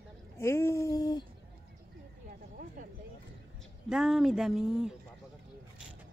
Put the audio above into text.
ए दामी दामी।